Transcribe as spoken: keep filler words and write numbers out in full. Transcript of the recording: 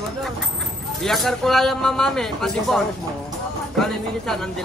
Iyakar ko lang yung mamami, pati bon. Kalinisan, ang.